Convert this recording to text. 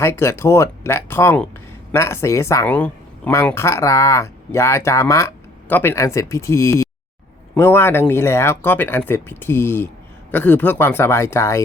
ให้เกิดโทษและท่องณเสสัง มังครายาจามะ ก็เป็นอันเสร็จพิธี เมื่อว่าดังนี้แล้วก็เป็นอันเสร็จพิธี ก็คือเพื่อความสบายใจ